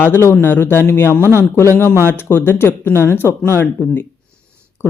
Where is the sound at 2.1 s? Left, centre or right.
Left.